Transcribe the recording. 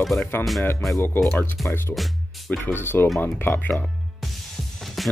But I found them at my local art supply store, which was this little mom and pop shop. And